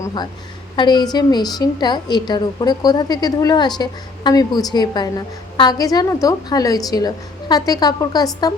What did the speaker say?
হয়। আর এই যে মেশিনটা, এটার উপরে কোথা থেকে ধুলো আসে আমি বুঝেই পাই না। আগে জানো তো ভালোই ছিল, হাতে কাপড় কাচতাম।